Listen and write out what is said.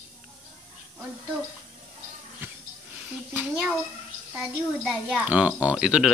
Untuk pipinya tadi udah ya. Oh, itu.